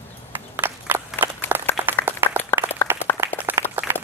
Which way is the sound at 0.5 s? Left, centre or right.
Right.